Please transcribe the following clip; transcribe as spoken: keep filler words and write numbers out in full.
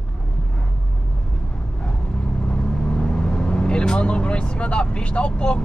Ele manobrou em cima da pista, olha o porco.